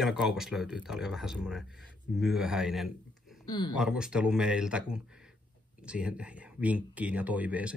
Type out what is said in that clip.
Vielä kaupasta löytyy. Tämä oli jo vähän semmoinen myöhäinen arvostelu meiltä, kun siihen vinkkiin ja toiveeseen.